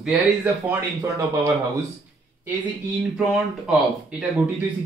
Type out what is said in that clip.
There is a pond in front of our house. এই যে in front of, এটা গঠিত হয়েছে।